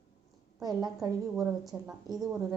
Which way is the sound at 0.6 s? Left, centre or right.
Centre.